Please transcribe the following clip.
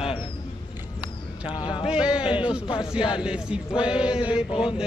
Chapea los parciales y puede poner.